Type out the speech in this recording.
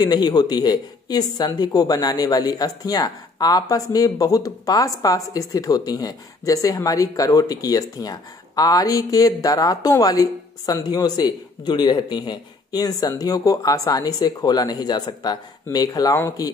नहीं होती है। इस संधि को बनाने वाली अस्थियां आपस में बहुत पास पास स्थित होती हैं, जैसे हमारी करोटि की अस्थियां आरी के दरातों वाली संधियों से जुड़ी रहती हैं। इन संधियों को आसानी से खोला नहीं जा सकता। मेखलाओं की।